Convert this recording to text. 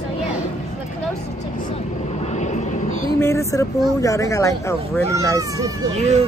So yeah, we're closer to the sun. We made it to the pool. You all, they got a really nice view.